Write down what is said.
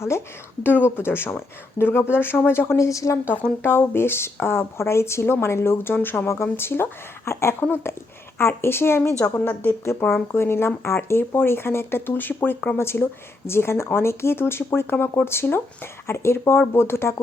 তাহলে দুর্গাপুজোর সময়। দুর্গাপূজার সময় যখন এসেছিলাম তখনটাও বেশ ভরাই ছিল, মানে লোকজন সমাগম ছিল, আর এখনও তাই। আর এসে আমি জগন্নাথ দেবকে প্রণাম করে নিলাম। আর এরপর এখানে একটা তুলসী পরিক্রমা ছিল, যেখানে অনেকেই তুলসী পরিক্রমা করছিল। আর এরপর বৌদ্ধ ঠাকুর।